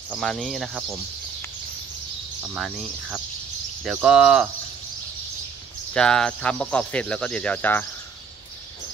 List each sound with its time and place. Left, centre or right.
0.1 s speech: centre
2.5 s speech: centre
5.9 s speech: centre